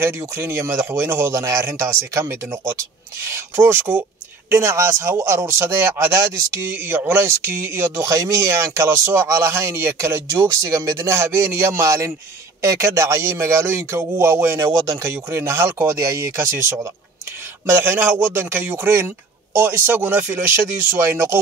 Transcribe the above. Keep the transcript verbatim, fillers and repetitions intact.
Reer Ukraine iyo madaxweynahoodana ay arrintaasi ka mid noqoto. Ruushku dhinacaas ha u aruursadee, cadaadiskii iyo culayskii iyo duqaymihii aan kala sooca lahayn iyo kala joogsiga midna habeen iyo maalin ee ka dhacayay magaalooyinka ugu waaweyn ee waddanka Ukraine halkoodii ayay kasii socda. Madaxweynaha waddanka Ukraine oo isaguna filashadiisu ay noqon.